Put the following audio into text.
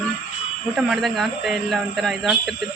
ಊಟ ಮಾಡ್ದಂಗೆ ಆಗ್ತಾ ಇಲ್ಲ, ಒಂಥರ ಇದಾಗ್ತಿರ್ತೈತೆ.